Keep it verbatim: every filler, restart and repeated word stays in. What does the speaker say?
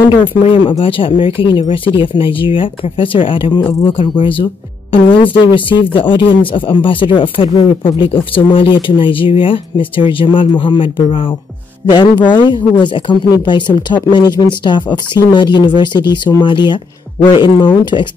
Founder of Maryam Abacha American University of Nigeria, Professor Adamu Abubakar Gwarzo, on Wednesday received the audience of Ambassador of Federal Republic of Somalia to Nigeria, Mister Jamal Mohammed Barao. The envoy, who was accompanied by some top management staff of C M A D University, Somalia, were in Mount to explore